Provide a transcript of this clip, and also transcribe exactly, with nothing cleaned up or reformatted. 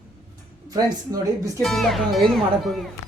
Friends ನೋಡಿ, biscuit ಇಲ್ಲ, ಏನು ಮಾಡೋಕೆ ಹೋಗಿಲ್ಲ.